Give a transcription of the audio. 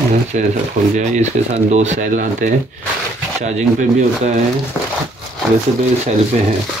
यहाँ से ऐसा खुल जाए। इसके साथ दो सेल आते हैं, चार्जिंग पे भी होता है, वैसे तो ये सेल पे है।